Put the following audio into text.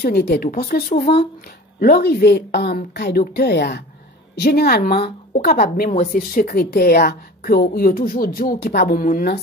Tèt ou. Paske souvan, lè w rive kay doktè a, jeneralman, ou kapab menm wè se sekretè a ke yo toujou di w ki pa bon moun nan.